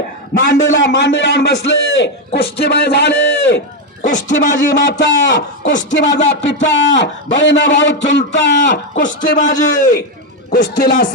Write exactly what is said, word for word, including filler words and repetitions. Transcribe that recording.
मांडीला मांडी लावून बसले. कुस्तीमय झाले. कुस्ती माझी माता, कुस्ती माझा पिता, बहीण भाऊ चुलता, कुस्ती माझी. कुस्तीला.